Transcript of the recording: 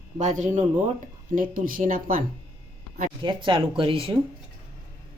બાજરીનો લોટ અને તુલસીના પાન. આ ગેસ ચાલુ કરીશું.